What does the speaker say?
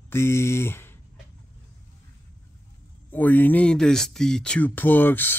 What you need is the two plugs.